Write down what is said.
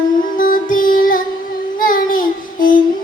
തിളങ്ങണേ.